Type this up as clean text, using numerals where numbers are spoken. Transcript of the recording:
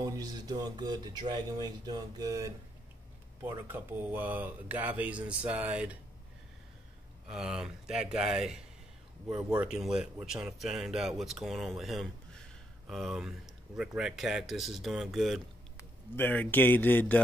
Begonias is doing good. The Dragonwings is doing good. Bought a couple agaves inside. That guy we're working with, we're trying to find out what's going on with him. Rick Rat Cactus is doing good. Variegated.